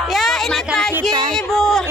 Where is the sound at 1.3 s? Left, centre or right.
Centre.